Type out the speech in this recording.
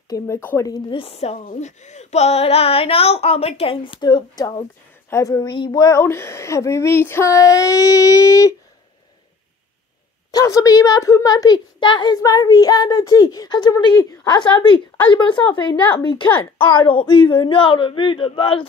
Recording this song, but I know I'm a gangster dog. Every world, every time. Toss me my poo my pee, that is my reality. I me, I myself and not me can. I don't even know to be the.